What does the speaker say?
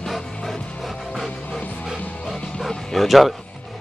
You gonna drop it?